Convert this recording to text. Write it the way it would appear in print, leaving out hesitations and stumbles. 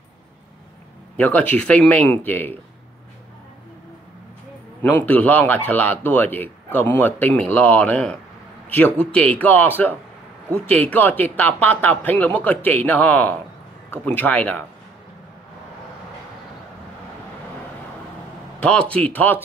Yog koj tsis feeb meej ces hnub twg hlob nqa cha las tuaj ces koj muaj teeb meem loj na. Tsis yog kuv cem koj xwb, kuv cem koj ces tas pab tas pheev lawv muab koj cem na ho, koj puas ntshai na? Thov txim, thov txim.